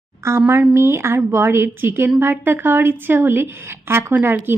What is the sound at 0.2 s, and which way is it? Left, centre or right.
A woman's voice, right.